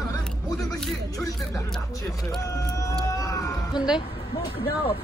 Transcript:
모든 것이 조립된다. 근데? 뭐 그냥.